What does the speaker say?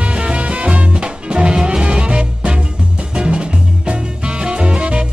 (no speech)